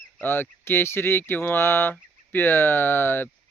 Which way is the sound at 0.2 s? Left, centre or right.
Left.